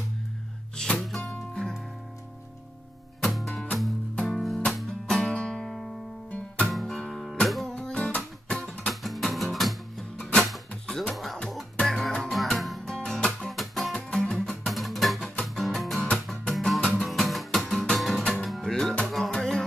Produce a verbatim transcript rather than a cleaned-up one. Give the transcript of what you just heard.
Children cry. Look on you. So I will bear. Look on you.